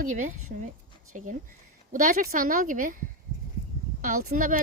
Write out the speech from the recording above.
Gibi. Şunu bir çekelim. Bu daha çok sandal gibi. Altında böyle.